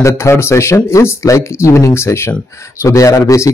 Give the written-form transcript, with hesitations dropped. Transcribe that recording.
The third session is like evening session. So there are basically